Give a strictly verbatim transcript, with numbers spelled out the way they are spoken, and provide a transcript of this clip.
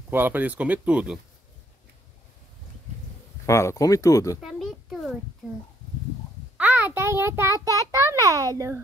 Fala pra eles comer tudo. Fala, come tudo. Come tudo. Ah, tem até tomelo.